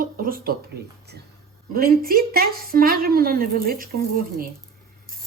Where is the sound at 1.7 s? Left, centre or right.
Right.